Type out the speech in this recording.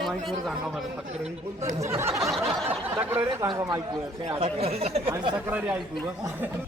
माईकवर सांगा मला तक्रारी, तक्रारी सांगा माईकवर, काय अडचण नाही. आणि तक्रारी ऐकू बस.